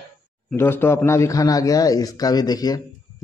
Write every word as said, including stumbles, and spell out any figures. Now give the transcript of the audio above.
दोस्तों अपना भी खाना आ गया है, इसका भी देखिए।